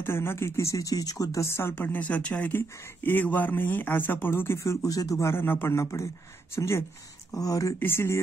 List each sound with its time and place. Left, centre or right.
0.0 s speech: left
1.4 s a woman's voice: left
4.8 s speech: left
7.3 s speech: left
7.8 s speech: left